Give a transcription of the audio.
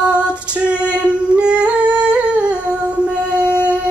Trimnell mé.